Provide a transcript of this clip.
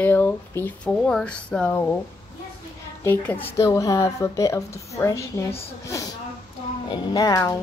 Before, so they could still have a bit of the freshness. And now.